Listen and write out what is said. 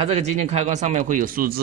它这个接近开关上面会有数字。